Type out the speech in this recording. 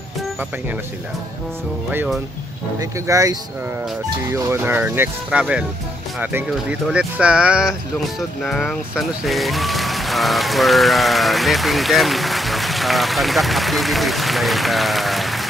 Papahinga na sila. So ayun. Thank you guys. See you on our next travel. Thank you dito ulit sa lungsod ng San Jose for letting them conduct activities like